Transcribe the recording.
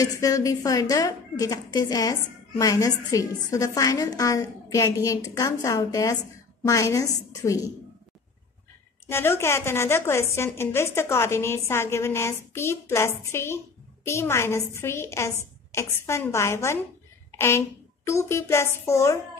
Which will be further deducted as minus 3. So the final gradient comes out as minus 3. Now look at another question in which the coordinates are given as p plus 3, p minus 3 as x1, y1 and 2p plus 4,